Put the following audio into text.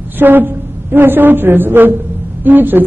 因为休止这个依止。